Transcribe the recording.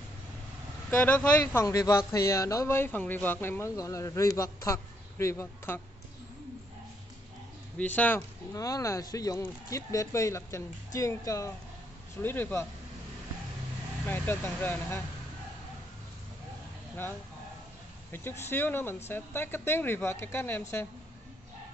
Ok, đối với phần reverb thì đối với phần reverb này mới gọi là reverb thật, reverb thật. Vì sao? Nó là sử dụng chip DSP lập trình chuyên cho xử lý reverb này trên tầng R này ha. Đó. Thì chút xíu nữa mình sẽ test cái tiếng reverb cho các anh em xem.